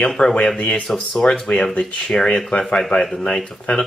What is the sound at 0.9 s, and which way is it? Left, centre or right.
Speech, centre.